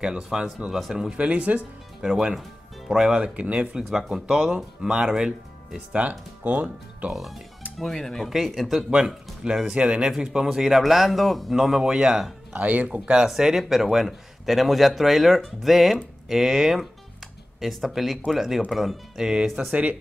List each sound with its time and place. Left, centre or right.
0.0 s speech: centre
1.1 s speech: right
2.0 s speech: centre
3.3 s speech: right
3.7 s speech: centre
5.9 s speech: right
7.8 s speech: centre
8.5 s a man's voice: centre
9.0 s speech: centre
10.1 s a man's voice: centre
12.5 s speech: right
12.8 s speech: right
13.3 s a man's voice: centre
19.7 s speech: right